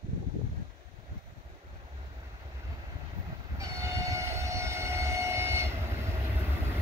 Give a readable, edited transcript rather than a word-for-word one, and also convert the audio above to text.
(no speech)